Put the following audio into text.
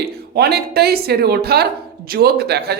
অনেকটাই সেরে ওঠার যোগ দেখা।